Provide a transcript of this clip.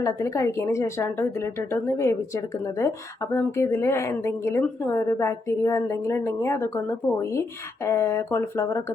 വെള്ളത്തിൽ കഴുകിയതിന് ശേഷമാണ് കേട്ടോ ഇതിലിട്ടിട്ടൊന്ന് വേവിച്ചെടുക്കുന്നത്. അപ്പോൾ നമുക്കിതിൽ എന്തെങ്കിലും ഒരു ബാക്ടീരിയ എന്തെങ്കിലും ഉണ്ടെങ്കിൽ അതൊക്കെ ഒന്ന് പോയി കോളിഫ്ലവറൊക്കെ.